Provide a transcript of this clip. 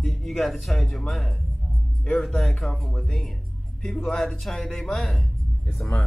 You got to change your mind. Everything come from within. People gonna have to change their mind. It's a mind.